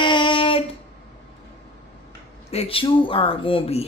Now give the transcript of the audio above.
That you are going to be